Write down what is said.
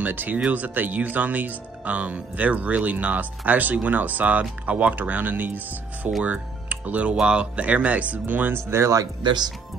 Materials that they used on these, they're really nice. I actually went outside. I walked around in these for a little while. The Air Max ones, they're